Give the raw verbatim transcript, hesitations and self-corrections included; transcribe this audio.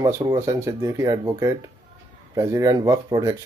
Masroor Hasan Siddiqui, Advocate, President, Waqf Protection.